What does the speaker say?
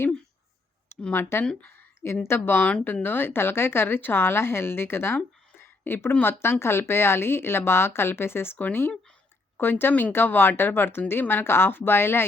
Mutton ఎంత బాగుంటుందో, తలకాయ కర్రీ చాలా హెల్దీ కదా. ఇప్పుడు మొత్తం కలిపేయాలి. ఇలా బాగా కలిపేసేసుకొని కొంచెం ఇంకా వాటర్ పడుతుంది మనకు. హాఫ్ బాయిలే.